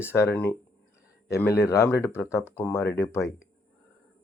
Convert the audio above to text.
చేశారని ఎమ్మెల్యే రామిరెడ్డి ప్రతాప్ కుమార్ రెడ్డిపై.